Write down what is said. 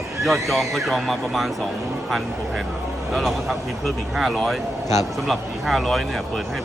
ยอดจองก็จองมาประมาณ 2,000กว่าแผ่น แล้วเราก็ทำพิมพ์เพิ่มอีก 500 ครับ สำหรับอีก 500 เนี่ยเปิดให้